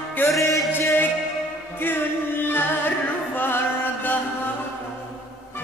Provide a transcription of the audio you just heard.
Görecek günler var daha.